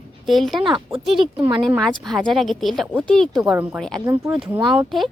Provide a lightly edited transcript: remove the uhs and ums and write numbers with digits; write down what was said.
তেলটা না অতিরিক্ত, মানে মাছ ভাজার আগে তেলটা অতিরিক্ত গরম করে, একদম পুরো ধোঁয়া ওঠে।